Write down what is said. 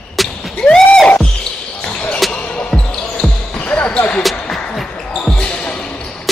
Teraz Radziu.